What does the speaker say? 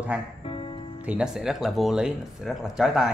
thăng thì nó sẽ rất là vô lý, nó sẽ rất là chói tai.